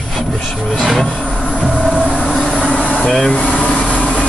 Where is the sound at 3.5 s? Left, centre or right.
Left.